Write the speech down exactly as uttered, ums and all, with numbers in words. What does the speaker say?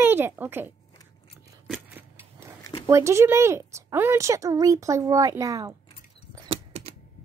Made it. Okay. Wait, did you made it? I'm gonna check the replay right now.